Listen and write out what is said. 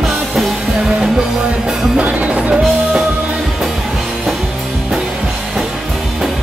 Too paranoid, am I sword?